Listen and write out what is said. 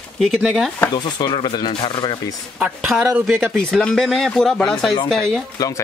ये कितने का है? 216 रुपये दर्जन, 18 रुपये का पीस। 18 रुपये का पीस, लंबे में है, पूरा बड़ा साइज का है ये।